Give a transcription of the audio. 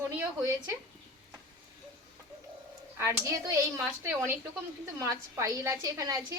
হয়েছে। আর যেহেতু এই মাছটায় অনেক রকম কিন্তু মাছ পাইল আছে, এখানে আছে।